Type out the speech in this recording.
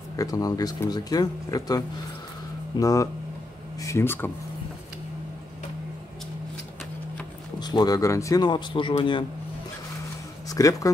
Это на английском языке, это на финском. Условия гарантийного обслуживания. Скрепка.